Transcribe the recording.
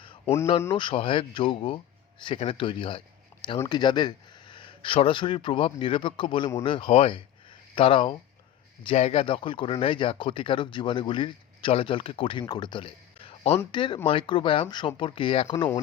অন্যান্য সহায়ক যৌগ সেখানে তৈরি হয়। এমনকি যাদের সরাসরি প্রভাব নিরপেক্ষ বলে মনে হয়, তারাও জায়গা দখল করে নেয়, যা ক্ষতিকারক জীবাণুগুলির চলাচলকে কঠিন করে তোলে। অন্ত্রের মাইক্রোবায়োম সম্পর্কে এখনও।